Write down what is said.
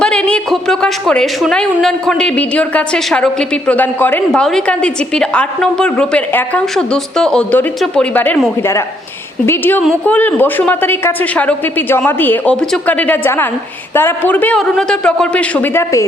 এ নিয়ে ক্ষোভ প্রকাশ করে সোনাই উন্নয়ন খণ্ডের বিডিওর কাছে স্মারকলিপি প্রদান করেন বাউরিকান্দি জিপির ৮ নম্বর গ্রুপের একাংশ দুস্থ ও দরিদ্র পরিবারের মহিলারা। বিডিও মুকুল বসুমাতারির কাছে স্মারকলিপি জমা দিয়ে অভিযোগকারীরা জানান, তারা পূর্বে অরুণোদয় প্রকল্পের সুবিধা পেয়ে